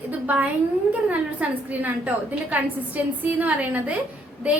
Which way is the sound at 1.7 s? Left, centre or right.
Centre.